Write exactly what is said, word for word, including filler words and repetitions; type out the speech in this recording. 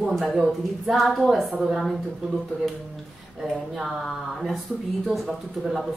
Seconda che ho utilizzato, è stato veramente un prodotto che eh, mi ha, mi ha stupito, soprattutto per la